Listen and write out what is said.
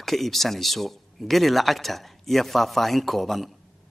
Ka iibsanayso. Geli lacagta iyo faahfaahin kooban.